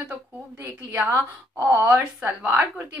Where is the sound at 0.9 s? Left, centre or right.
Right.